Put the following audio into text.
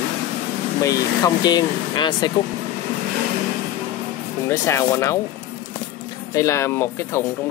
Mì không chiên Acecook, dùng để xào và nấu. Đây là một cái thùng trong.